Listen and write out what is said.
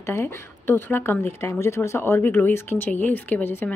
है तो थोड़ा कम दिखता है। मुझे थोड़ा सा और भी ग्लोई स्किन चाहिए, इसके वजह से मैं।